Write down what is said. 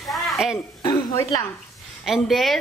And, wait lang. And this